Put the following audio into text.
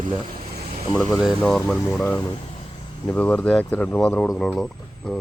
ഇല്ല. നമ്മളിപ്പോൾ അതേ നോർമൽ മോഡാണ്. ഇനിയിപ്പോൾ വെറുതെ ആക്സിലേറ്റർ മാത്രമേ കൊടുക്കണുള്ളൂ.